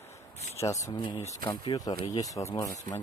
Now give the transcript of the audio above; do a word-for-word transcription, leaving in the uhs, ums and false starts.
Сейчас у меня есть компьютер и есть возможность монтировать.